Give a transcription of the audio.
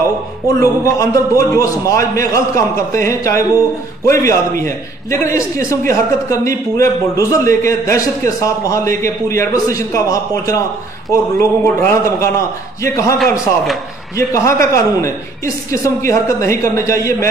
उन लोगों को अंदर दो जो समाज में गलत काम करते हैं, चाहे वो कोई भी आदमी है। लेकिन इस किस्म की हरकत करनी, पूरे बुलडोजर लेके दहशत के साथ वहां लेके पूरी एडमिनिस्ट्रेशन का वहां पहुंचना और लोगों को डराना धमकाना, ये कहाँ का इंसाफ है, ये कहाँ का कानून है? इस किस्म की हरकत नहीं करनी चाहिए। मैं।